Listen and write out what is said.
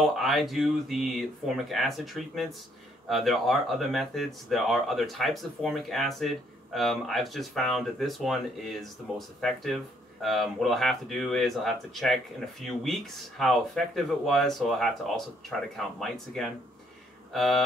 I do the formic acid treatments. There are other methods. There are other types of formic acid. I've just found that this one is the most effective. What I'll have to do is I'll have to check in a few weeks how effective it was, so I'll have to also try to count mites again.